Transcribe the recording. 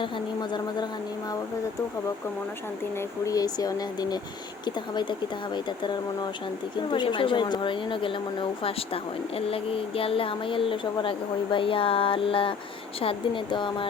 খানি মজার মজার খানি মা বাবা যত খাবাক মনে শান্তি নাই। ফুরি আইছে অনেক দিনে, কিতা খাবাইতা কিতা খাবাইতা, তারার মনে অশান্তি। কিন্তু শ্বশুর বাড়ি মনে হয় গেলে মনে উপাসতা হয়। এর লাগি গেলে হামাই এলে সবার আগে হইবা ইয়া আল্লাহ, 7 দিনে তো আমার।